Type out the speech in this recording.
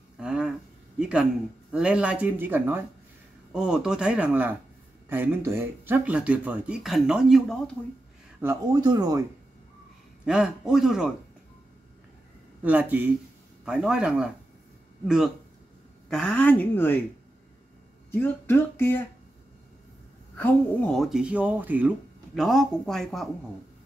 Chỉ cần lên livestream chỉ cần nói: ô, tôi thấy rằng là thầy Minh Tuệ rất là tuyệt vời, chỉ cần nói nhiêu đó thôi là ôi thôi rồi, ôi thôi rồi. Là chị phải nói rằng là được cả những người trước kia không ủng hộ chị Hio thì lúc đó cũng quay qua ủng hộ.